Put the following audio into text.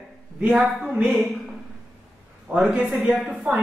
We have to make, or you can say we have to find.